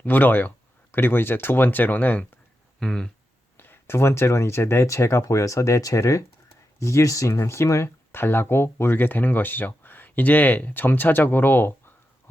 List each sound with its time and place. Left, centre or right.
0.0 s speech: left
2.8 s speech: centre
3.6 s speech: left
8.1 s speech: left